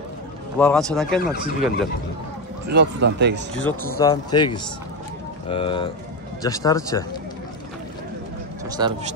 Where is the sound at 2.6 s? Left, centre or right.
Right.